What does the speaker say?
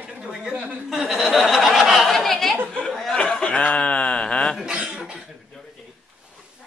À hả?